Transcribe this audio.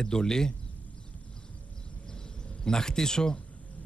Εντολή να χτίσω.